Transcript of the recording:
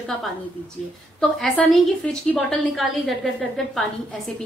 का पानी पीजिए। तो ऐसा नहीं कि फ्रिज की बोतल निकाली, गटगट गटगट पानी ऐसे।